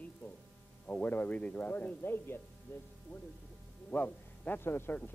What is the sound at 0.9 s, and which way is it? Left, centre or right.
Speech, left.